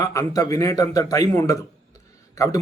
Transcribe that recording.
అంత వినేటంత టైం ఉండదు. కాబట్టి.